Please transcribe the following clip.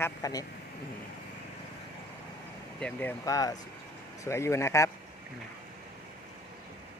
ครับคันนี้ เดิมๆก็ สวยอยู่นะครับ